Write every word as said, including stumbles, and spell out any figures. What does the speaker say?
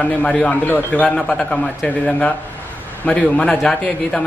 మరియు అందులో త్రివర్ణ పతాకం వచ్చే విధంగా మరియు మన జాతీయ గీతం.